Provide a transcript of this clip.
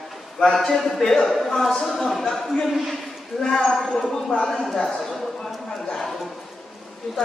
Và trên thực tế ở tòa sơ thẩm đã tuyên là tội buôn bán hàng giả, sản xuất buôn bán hàng giả rồi. Chúng ta.